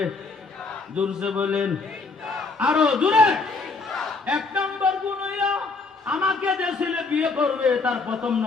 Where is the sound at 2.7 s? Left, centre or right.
Right.